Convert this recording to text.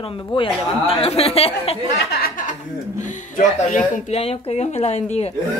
Pero me voy a levantar. Yo también. Mi cumpleaños, que Dios me la bendiga.